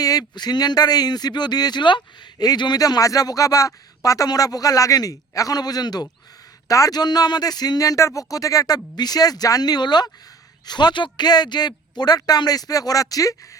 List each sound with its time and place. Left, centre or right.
0.0 s a man's voice: left
6.7 s speech: left